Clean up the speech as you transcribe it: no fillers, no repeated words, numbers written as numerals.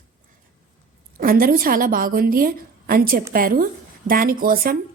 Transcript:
అందరూ చాలా బాగుంది అని చెప్పారు. దానికోసం.